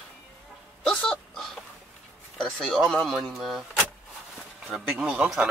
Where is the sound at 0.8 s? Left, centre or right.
Centre.